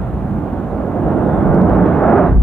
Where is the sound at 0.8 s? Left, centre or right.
Centre.